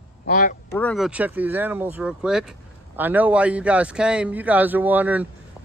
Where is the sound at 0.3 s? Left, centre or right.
Left.